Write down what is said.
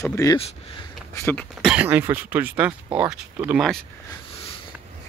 Sobre isso, a infraestrutura de transporte e tudo mais.